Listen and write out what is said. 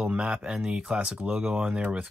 Map and the classic logo on there with